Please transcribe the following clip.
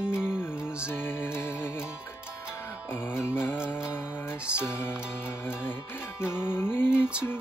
Music on my side. No need to.